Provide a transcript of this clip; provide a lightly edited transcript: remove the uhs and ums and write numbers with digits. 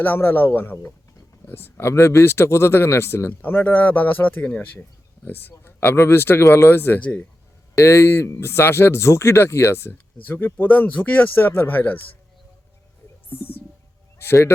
তাহলে আমরা লাভবান হব। আচ্ছা, আপনি বীজটা কোথা থেকে নিয়ে আসছিলেন? আমরা এটা বাগআঁচড়া থেকে নিয়ে আসি। আচ্ছা, আপনার বীজটা কি ভালো হয়েছে? জি। এই চাষের ঝুঁকিটা কি আছে? ঝুঁকি, প্রধান ঝুঁকি হচ্ছে আপনার ভাইরাস। সেইটা।